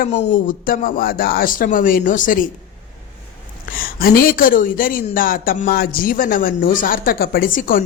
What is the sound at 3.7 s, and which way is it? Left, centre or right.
A woman's voice, left.